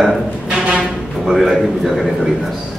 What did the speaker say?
Kembali lagi menjaga netralitas.